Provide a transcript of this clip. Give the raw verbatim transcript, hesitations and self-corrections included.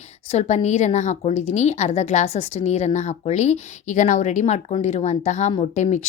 ಸ್ವಲ್ಪ ನೀರನ್ನು ಹಾಕ್ಕೊಂಡಿದ್ದೀನಿ. ಅರ್ಧ ಗ್ಲಾಸಷ್ಟು ನೀರನ್ನು ಹಾಕ್ಕೊಳ್ಳಿ. ಈಗ ನಾವು ರೆಡಿ ಮಾಡ್ಕೊಂಡಿರುವಂತಹ ಮೊಟ್ಟೆ ಮಿಕ್ಸ್.